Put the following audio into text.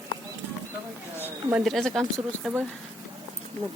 मंदिराचं काम सुरूच आहे बघा.